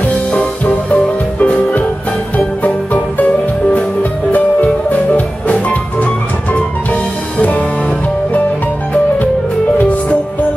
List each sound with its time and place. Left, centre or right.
0.3 s music: left
6.5 s music: left